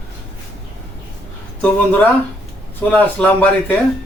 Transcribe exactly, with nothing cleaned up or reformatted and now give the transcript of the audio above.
তো বন্ধুরা, চলে আসলাম বাড়িতে।